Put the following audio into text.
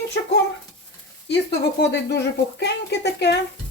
Тісто виходить дуже пухкеньке таке.